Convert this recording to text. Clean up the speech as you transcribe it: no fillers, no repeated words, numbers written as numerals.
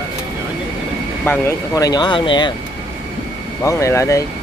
Bằng con này nhỏ hơn nè. Bỏ con này lại đi.